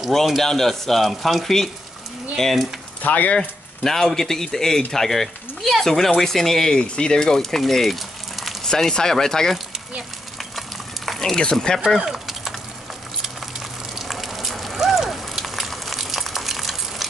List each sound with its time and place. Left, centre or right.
0.4 s speech: centre
3.0 s speech: left
3.3 s speech: centre
8.6 s speech: centre
11.1 s speech: centre
12.1 s a sound: centre
13.9 s a sound: centre